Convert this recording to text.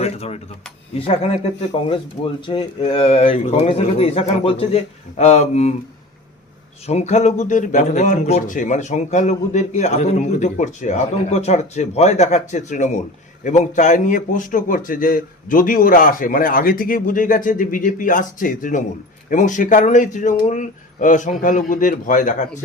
ঈশা খানের ক্ষেত্রে কংগ্রেস বলছে, কংগ্রেসের ক্ষেত্রে ঈশা খান বলছে যে সংখ্যালঘুদের ব্যবহার করছে, মানে সংখ্যালঘুদেরকে আতঙ্কিত করছে, আতঙ্ক ছাড়ছে, ভয় দেখাচ্ছে তৃণমূল, এবং তাই নিয়ে পোস্টও করছে যে যদি ওরা আসে, মানে আগে থেকেই বুঝে গেছে যে বিজেপি আসছে তৃণমূল, এবং সে কারণেই তৃণমূল সংখ্যালঘুদের ভয় দেখাচ্ছে।